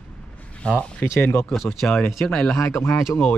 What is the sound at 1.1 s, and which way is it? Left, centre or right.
Speech, left.